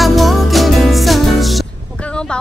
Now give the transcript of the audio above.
I'm walking in sunshine. 我刚刚把。